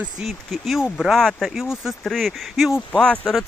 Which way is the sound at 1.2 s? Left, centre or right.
Centre.